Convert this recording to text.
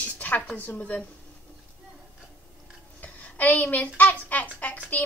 She's tagged in some of them. Her name is XXXD.